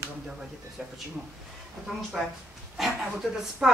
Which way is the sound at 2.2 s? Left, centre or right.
Centre.